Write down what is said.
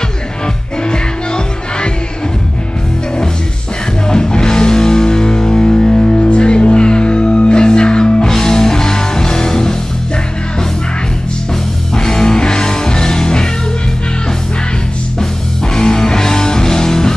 Ain't got no name. Don't you stand no I'll tell you why. 'Cause I'm dynamite. Yeah, with my fight.